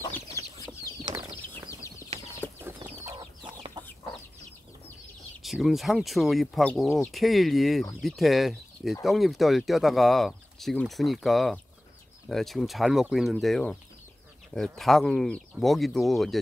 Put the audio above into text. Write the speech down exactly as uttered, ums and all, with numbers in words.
지금 상추 잎하고 케일잎 밑에 떡잎들 떼다가 지금 주니까 지금 잘 먹고 있는데요. 닭 먹이도 이제.